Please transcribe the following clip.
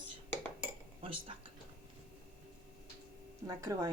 Ось так. Накриваю.